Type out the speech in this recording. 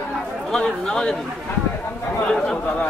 আমাকে দিন, আমাকে দিন।